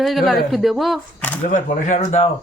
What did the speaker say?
হয়ে গেল, আর একটু দেবো। এবার পলাশে আরো দাও।